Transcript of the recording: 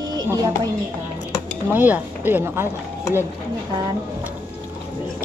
Di apa ini kan? Emang iya? Iya, enak kali. Boleh. Iya kan?